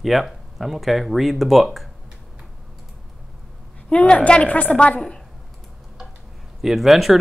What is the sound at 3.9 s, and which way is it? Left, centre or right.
A woman's voice, left.